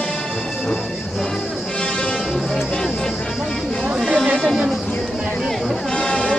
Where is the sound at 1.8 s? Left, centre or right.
Centre.